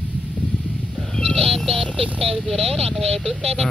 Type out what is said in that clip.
Center 640, runway 27.